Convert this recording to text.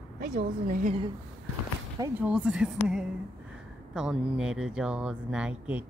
はい、上手ね。はい、上手ですね。トンネル上手な池。